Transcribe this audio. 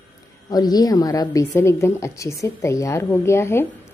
और ये हमारा बेसन एकदम अच्छे से तैयार हो गया है।